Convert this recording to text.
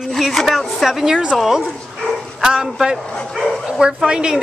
He's about 7 years old, but we're finding